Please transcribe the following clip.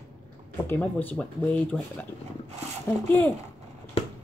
Okay, my voice went way too high for that. Yeah.